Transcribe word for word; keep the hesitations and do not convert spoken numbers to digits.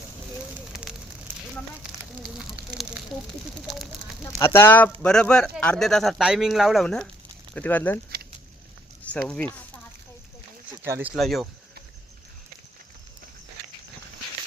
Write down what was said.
आता बरोबर अर्ध्या तासात टायमिंग लावला ना. किती वाजलं? सव्वीस चाळीसला येऊ.